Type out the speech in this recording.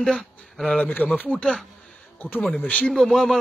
Analalamika mafuta, kutuma nimeshindwa muamala.